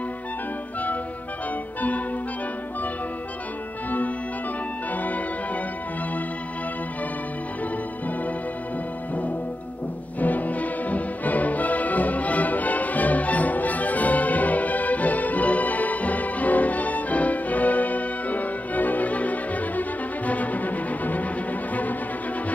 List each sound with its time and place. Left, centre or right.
4.9 s music: left
10.2 s music: left